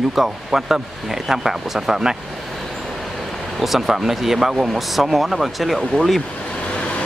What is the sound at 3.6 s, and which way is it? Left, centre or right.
Speech, centre.